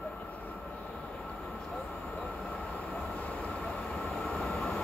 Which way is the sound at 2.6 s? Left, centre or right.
Centre.